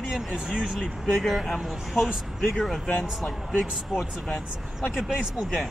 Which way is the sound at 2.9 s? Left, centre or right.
Left.